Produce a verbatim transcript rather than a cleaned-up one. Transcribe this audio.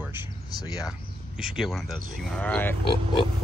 So yeah, you should get one of those if you want. All right.